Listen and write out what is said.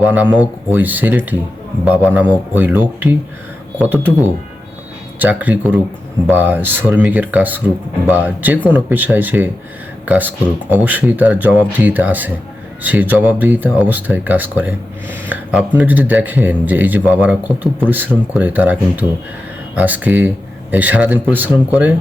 বাবা নামক ওই ছেলেটি, বাবা নামক ওই লোকটি কতটুকু চাকরি করুক বা শ্রমিকের কাজ করুক বা যে কোনো পেশায় সে কাজ করুক, অবশ্যই তার জবাবদিহিতা আছে, সে জবাবদিহিতা অবস্থায় কাজ করে। আপনি যদি দেখেন যে এই যে বাবারা কত পরিশ্রম করে, তারা কিন্তু আজকে এই সারাদিন পরিশ্রম করে।